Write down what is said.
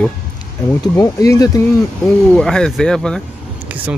É muito bom. E ainda tem a reserva, né? Que são